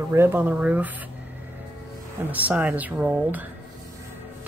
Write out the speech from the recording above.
The rib on the roof and the side is rolled.